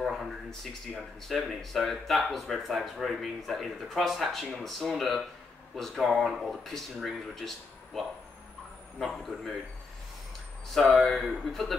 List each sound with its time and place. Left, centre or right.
0.0 s speech: centre
10.7 s speech: centre